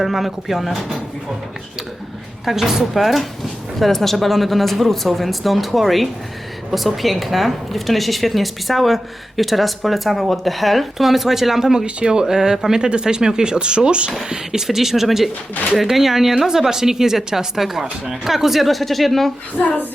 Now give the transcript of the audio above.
Mamy kupiony. Także super. Zaraz nasze balony do nas wrócą, więc don't worry, bo są piękne. Dziewczyny się świetnie spisały. Jeszcze raz polecamy What the Hell. Tu mamy, słuchajcie, lampę, mogliście ją pamiętać, dostaliśmy ją kiedyś od Szusz i stwierdziliśmy, że będzie genialnie. No zobaczcie, nikt nie zjadł ciastek. Właśnie. Kaku, zjadłaś chociaż jedno? Zaraz.